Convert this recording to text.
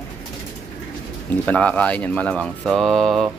Hindi pa nakakain yan malamang. So,